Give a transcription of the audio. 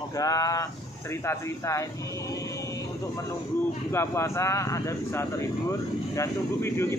Semoga cerita-cerita ini untuk menunggu buka puasa Anda bisa terhibur dan tunggu video kita.